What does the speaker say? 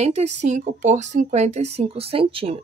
45 por 55 centímetros.